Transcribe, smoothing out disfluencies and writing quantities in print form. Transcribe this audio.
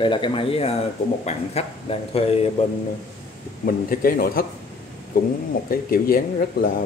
Đây là cái máy của một bạn khách đang thuê bên mình thiết kế nội thất, cũng một cái kiểu dáng rất là.